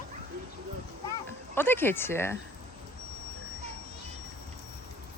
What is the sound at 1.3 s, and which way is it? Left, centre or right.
Speech, centre.